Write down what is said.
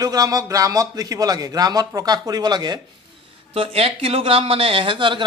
কিলোগ্ৰামক গ্ৰামত লিখিব লাগে, গ্ৰামত প্ৰকাশ কৰিব লাগে। তো 1 কিলোগ্ৰাম মানে 1000।